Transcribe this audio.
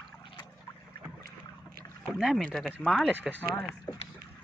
Nai minta kasih males kasih. Males.